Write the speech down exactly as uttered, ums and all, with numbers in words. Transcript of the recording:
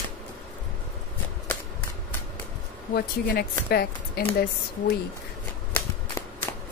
What you can expect in this week.